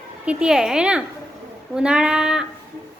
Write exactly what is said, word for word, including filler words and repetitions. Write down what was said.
किती आहे, आहे ना? उन्हाळा.